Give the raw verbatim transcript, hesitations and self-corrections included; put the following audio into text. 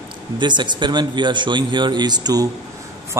This experiment we are showing here is to